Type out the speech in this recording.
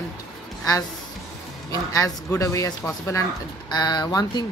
as in as good a way as possible. And one thing.